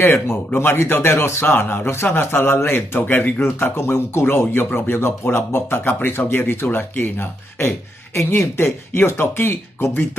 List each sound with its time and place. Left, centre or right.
0.0 s speech: left